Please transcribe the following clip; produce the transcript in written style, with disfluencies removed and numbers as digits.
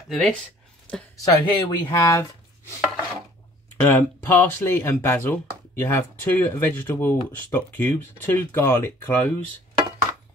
This. So here we have parsley and basil. You have 2 vegetable stock cubes, 2 garlic cloves.